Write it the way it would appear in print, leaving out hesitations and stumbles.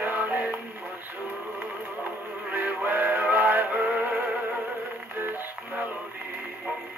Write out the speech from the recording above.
Down in Missouri where I heard this melody.